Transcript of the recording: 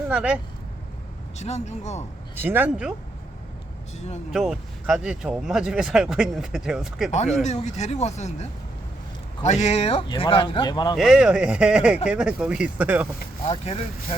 옛날에? 지난주인가? 지난주? 지지난주. 저 가지 저 엄마 집에 살고 있는데 제가 어떻게 데려요? 아닌데 여기 데리고 왔었는데? 아, 얘예요? 걔가 아니라? 얘 말하는 얘예요, 얘. 걔는 거기 있어요. 아, 걔를.